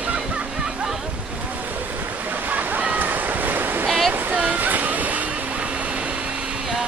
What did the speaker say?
Feeling of joy and ecstasy.